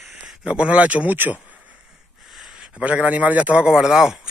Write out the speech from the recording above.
No, pues no la ha hecho mucho. Lo que pasa es que el animal ya estaba acobardado.